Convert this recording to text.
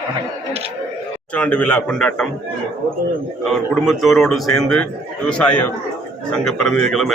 நூற்றாண்டு விழா கொண்டாட்டம். அவர் குடும்பத்தோரோடு சேர்ந்து விவசாய சங்க பிரதிநிதிகளும்.